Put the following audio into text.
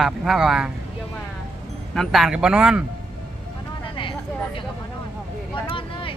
ภาพมา เดี๋ยวมา น้ำตาลกับบอนอน มานอนนั่นแหละเดี๋ยวก็มานอนมานอนเลย